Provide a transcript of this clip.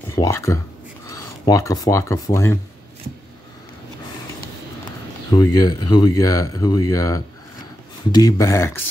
Waka. Waka Flocka Flame. Who we get? Who we got? Who we got? D-backs.